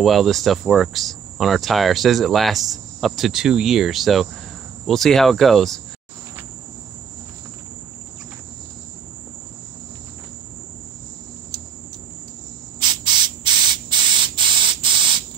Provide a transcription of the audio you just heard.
Well this stuff works on our tire. It says it lasts up to 2 years, so we'll see how it goes.